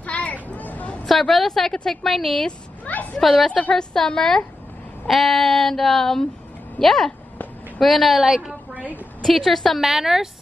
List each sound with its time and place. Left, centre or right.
0.0 s a sound: left
1.3 s child singing: centre
2.8 s a sound: left
3.2 s child singing: centre
3.7 s a woman's voice: centre
5.0 s child singing: centre
6.8 s a woman's voice: centre
7.8 s child singing: centre
9.3 s child singing: centre
9.8 s a woman's voice: centre